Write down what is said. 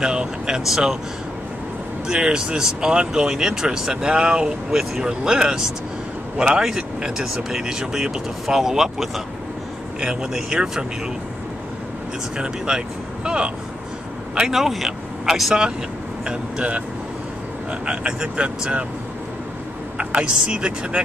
And so there's this ongoing interest. And now with your list, what I anticipate is you'll be able to follow up with them. And when they hear from you, it's going to be like, oh, I know him. I saw him. And I think that I see the connection.